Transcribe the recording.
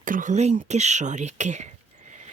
Кругленькі шарики.